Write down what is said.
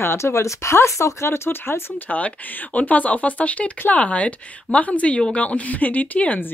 Karte, weil das passt auch gerade total zum Tag. Und pass auf, was da steht. Klarheit. Machen Sie Yoga und meditieren Sie.